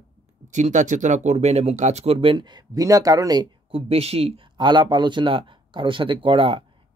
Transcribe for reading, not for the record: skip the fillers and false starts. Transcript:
চিন্তা চেতনা করবেন এবং কাজ করবেন। বিনা কারণে খুব বেশি আলাপ আলোচনা কারোর সাথে করা।